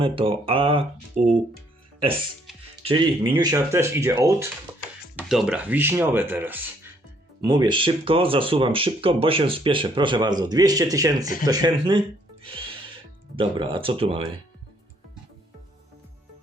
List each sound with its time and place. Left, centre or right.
0.0 s speech: right
2.8 s speech: right
4.7 s music: centre
5.1 s speech: centre
7.4 s speech: centre